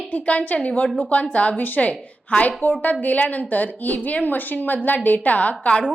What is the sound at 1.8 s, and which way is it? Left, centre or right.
A woman's voice, left.